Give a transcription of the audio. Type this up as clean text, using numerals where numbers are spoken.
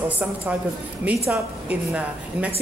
Or some type of meetup in Mexico.